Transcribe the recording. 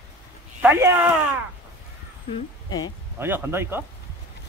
달려! 응? 예. 아니야, 간다니까?